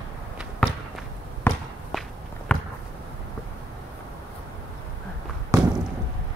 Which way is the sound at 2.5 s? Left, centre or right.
Centre.